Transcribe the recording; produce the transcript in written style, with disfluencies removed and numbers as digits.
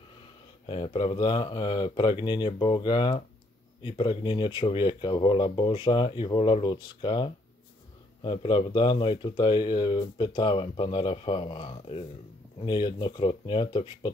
Prawda? Pragnienie Boga i pragnienie człowieka, wola Boża i wola ludzka, prawda? No i tutaj pytałem pana Rafała niejednokrotnie, też.